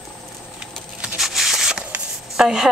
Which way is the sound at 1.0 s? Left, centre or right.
Centre.